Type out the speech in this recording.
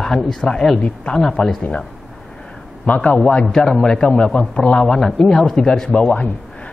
Israel di tanah Palestina. Maka wajar mereka melakukan perlawanan. Ini harus digarisbawahi.